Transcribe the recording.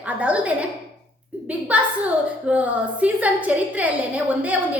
ಅದಲ್ಲದೆ big boss season ಚರಿತ್ರೆಯಲ್ಲೇನೆ ಒಂದೇ ಒಂದು.